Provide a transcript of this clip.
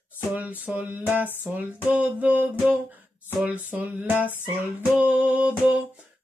Sol, sol, la, sol, do, do, do. Sol, sol, la, sol, do, do.